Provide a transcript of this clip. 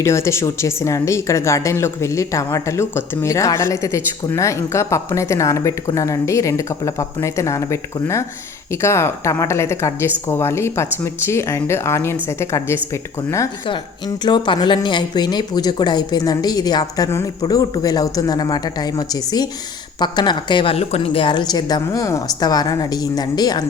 Video అయితే shoot చేసిన అండి. ఇక్కడ గార్డెన్లోకి వెళ్ళి టమాటాలు, కొత్తిమీర, కాడలు అయితే తెచ్చుకున్నా. ఇంకా పప్పునైతే నానబెట్టుకున్నానండి. 2 కప్పుల పప్పునైతే నానబెట్టుకున్నా. ఇక టమాటాలు అయితే కట్ చేసుకోవాలి. పచ్చిమిర్చి అండ్ ఆనియన్స్ అయితే కట్ చేసి పెట్టుకున్నా. ఇక ఇంట్లో పనులన్నీ అయిపోయినాయి, పూజ కూడా అయిపోయిందండి. ఇది ఆఫ్టర్నూన్ ఇప్పుడు 12 అవుతుంది అన్నమాట టైం వచ్చేసి. పక్కన అక్కయ్య వాళ్ళు కొన్ని గారెలు చేద్దాము వస్తావారా అని అడిగిందండి.